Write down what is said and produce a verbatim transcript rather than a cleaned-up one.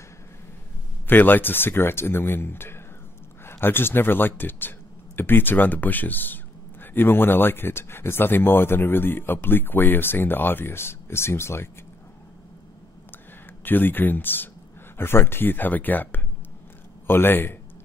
Faye lights a cigarette in the wind. I've just never liked it. It beats around the bushes. Even when I like it, it's nothing more than a really oblique way of saying the obvious, it seems like. Julie grins. Her front teeth have a gap. Olé.